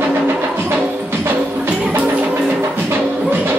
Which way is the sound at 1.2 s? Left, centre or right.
Right.